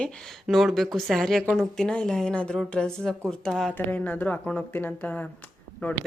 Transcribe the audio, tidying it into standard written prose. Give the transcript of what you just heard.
ನೋಡಬೇಕು, ಸ್ಯಾರಿ ಹಾಕೊಂಡು ಹೋಗ್ತೀನಾ ಇಲ್ಲ ಏನಾದರೂ ಡ್ರೆಸ್, ಕುರ್ತಾ ಆ ಥರ ಏನಾದರೂ ಹಾಕೊಂಡು ಹೋಗ್ತೀನಂತ ನೋಡಬೇಕು.